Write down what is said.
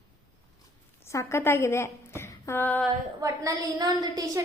ಸಖತ್ತಾಗಿದೆ. ಒಟ್ಟಿನಲ್ಲಿ ಇನ್ನೊಂದು ಟಿ ಶರ್ಟ್.